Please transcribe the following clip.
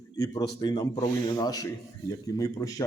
І прости нам провини наші, як і ми прощаємо.